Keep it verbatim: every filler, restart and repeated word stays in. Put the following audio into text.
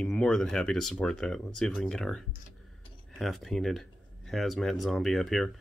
More than happy to support that. Let's see if we can get our half-painted hazmat zombie up here.